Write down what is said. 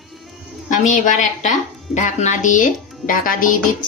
আমি এবার একটা ঢাকনা দিয়ে ঢাকা দিয়ে দিচ্ছি।